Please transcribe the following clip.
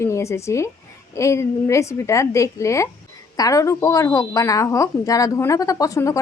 নিয়ে এসেছি। এই রেসিপিটা দেখলে কারোর উপকার হোক বা না হোক, যারা ধনে পাতা পছন্দ করে।